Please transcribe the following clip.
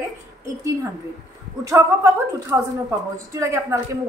1800, 1800 পাব, 2000ও পাব, যিটো লাগে আপোনালোকে মোক।